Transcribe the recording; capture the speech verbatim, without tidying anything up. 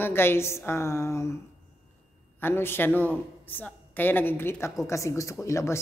Guys, um, ano siya no, sa, kaya nag-greet ako kasi gusto ko ilabas.